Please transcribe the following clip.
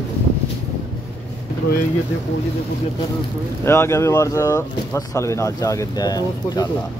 یہ دیکھو، یہ دیکھو، یہ کر اے آ ڳیا ویورز، وصل وی نال چا کے دے انشاءاللہ۔